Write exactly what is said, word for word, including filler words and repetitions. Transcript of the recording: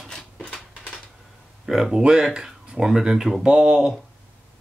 Grab the wick, form it into a ball.